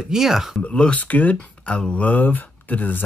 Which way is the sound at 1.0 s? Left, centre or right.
Left.